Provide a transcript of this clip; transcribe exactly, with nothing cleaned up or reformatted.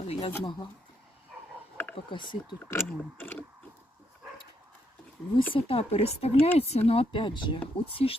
Я змогла покосити тут траву. Висота переставляється, но опять же, оці.